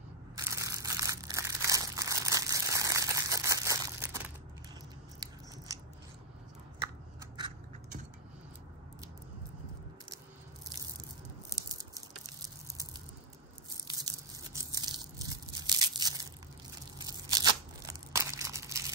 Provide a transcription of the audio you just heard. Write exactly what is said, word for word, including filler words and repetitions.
(no speech)